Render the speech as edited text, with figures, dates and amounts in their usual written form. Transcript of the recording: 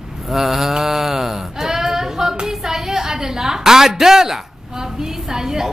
Hobi saya adalah Adalah. Hobi saya.